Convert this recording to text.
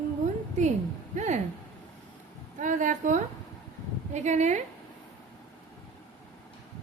গুণ 3। হ্যাঁ, তাহলে দেখো এখানে।